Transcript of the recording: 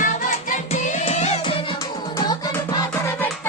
వద్దంటే జనము రోకలు పాతర.